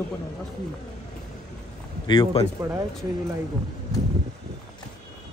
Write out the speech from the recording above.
Open होगा school. Reopen. पड़ा है 6 जुलाई को।